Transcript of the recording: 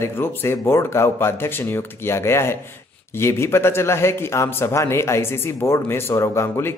रूप से बोर्ड का उपाध्यक्ष नियुक्त किया गया है। ये भी पता चला है कि आम सभा ने आईसीसी बोर्ड में सौरव गांगुली।